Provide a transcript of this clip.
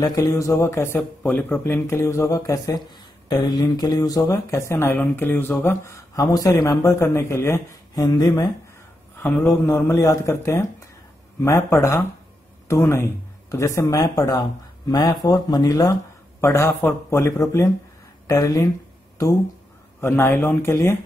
के लिए यूज होगा, कैसे पॉलीप्रोपिलीन के लिए यूज होगा, कैसे टेरिलीन के लिए यूज होगा, कैसे नायलॉन के लिए यूज होगा। हम उसे रिमेम्बर करने के लिए हिंदी में हम लोग नॉर्मली याद करते हैं, मैं पढ़ा तू नहीं। तो जैसे मैं पढ़ा, मैं फॉर मनीला, पढ़ा for polypropylene, terylene तू और नायलॉन के लिए।